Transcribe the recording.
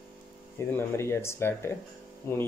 இது memory card slot, 3.